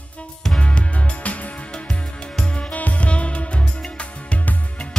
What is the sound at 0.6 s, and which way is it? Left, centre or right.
Music, left.